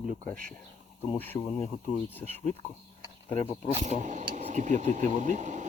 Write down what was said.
Люблю каші, тому що вони готуються швидко. Треба просто скип'ятити води.